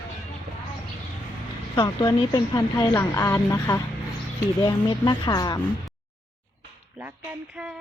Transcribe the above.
สองตัวนี้เป็นพันธุ์ไทยหลังอานนะคะ สีแดงเม็ดมะขาม รักกันค่ะ